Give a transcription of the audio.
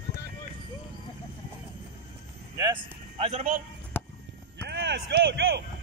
Yes, eyes on the ball. Yes, go, go.